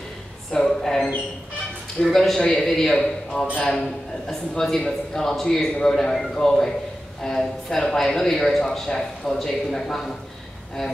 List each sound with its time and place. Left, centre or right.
0.5 s a sound: centre
2.1 s speech: centre
3.5 s a man's voice: centre
4.3 s speech: centre